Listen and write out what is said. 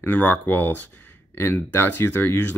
in the rock walls, and that's usually